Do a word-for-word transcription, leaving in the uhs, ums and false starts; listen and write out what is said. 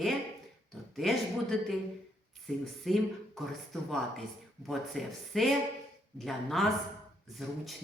То теж будете цим всім користуватись, бо це все для нас зручно.